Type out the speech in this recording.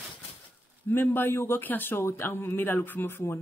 Memba yuh go cash out and mi did a look fi mi phone.